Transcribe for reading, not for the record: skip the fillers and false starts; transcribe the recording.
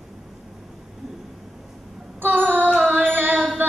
قال.